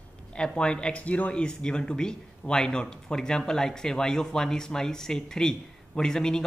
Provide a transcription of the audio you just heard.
A point x0 is given to be y naught. For example, like say y of 1 is my say 3. What is the meaning